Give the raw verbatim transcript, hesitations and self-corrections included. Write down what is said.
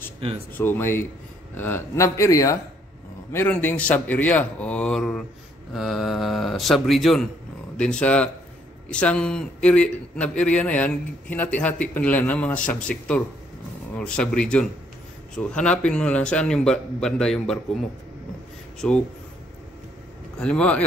Yes. So may uh, nav area, uh, meron ding sub area or uh, sub-region. Then sa isang area, nav area na yan, hinati-hati pa nila ng mga subsector or sub-region. So hanapin mo lang saan yung banda yung barko mo. So halimbawa,